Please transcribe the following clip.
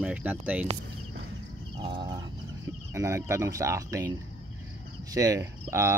Natin na nagtanong sa akin, "Sir,